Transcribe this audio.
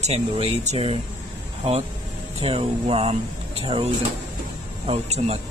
Temperature, hot, cold, warm, cold, automatic.